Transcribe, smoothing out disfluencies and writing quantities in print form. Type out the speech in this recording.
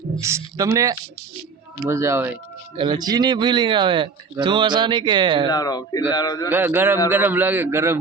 તમને? મજા આવે. એટલે ચીની ફિલિંગ આવે ચોમાસાની કે? ગરમ ગરમ લાગે, ગરમ.